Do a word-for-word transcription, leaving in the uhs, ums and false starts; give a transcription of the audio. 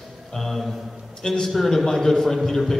Um, in the spirit of my good friend Peter Pick.